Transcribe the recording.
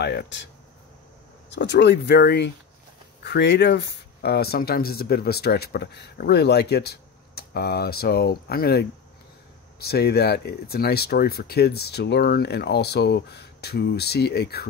It. So it's really very creative. Sometimes it's a bit of a stretch, but I really like it. So I'm going to say that it's a nice story for kids to learn and also to see a